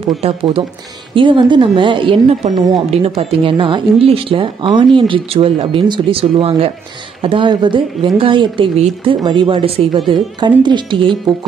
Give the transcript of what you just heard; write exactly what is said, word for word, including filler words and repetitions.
போட்டால் போதும். இதை வந்து நம்ம என்ன பண்ணுவோம் அப்படின்னு பார்த்தீங்கன்னா, இங்கிலீஷில் ஆனியன் ரிச்சுவல் அப்படின்னு சொல்லி சொல்லுவாங்க. அதாவது வெங்காயத்தை வைத்து வழிபாடு செய்வது கண் திருஷ்டியை போக்கும்.